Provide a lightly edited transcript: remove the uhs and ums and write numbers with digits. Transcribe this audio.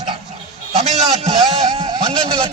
தமிழ்நாட்டுல 12 லட்சம்.